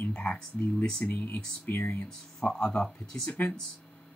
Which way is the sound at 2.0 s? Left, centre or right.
Centre.